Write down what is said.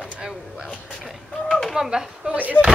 Oh well, okay. Come on, Beth. Oh, it is.